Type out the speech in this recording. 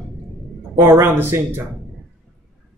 Or around the same time.